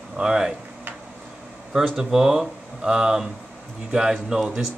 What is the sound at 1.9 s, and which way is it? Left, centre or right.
Speech, centre.